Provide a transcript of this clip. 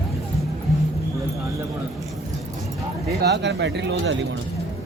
तुला आणलं म्हणून ते का, कारण बॅटरी लो झाली म्हणून.